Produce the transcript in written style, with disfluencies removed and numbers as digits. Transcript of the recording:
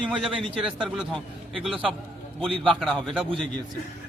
হয়ে যাবে, নিচের স্তরগুলো এগুলো সব বলির বাঁকড়া হবে, এটা বুঝে গিয়েছে।